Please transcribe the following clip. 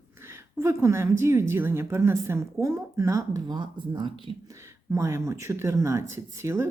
Виконаємо дію ділення, перенесемо кому на два знаки. Маємо 14,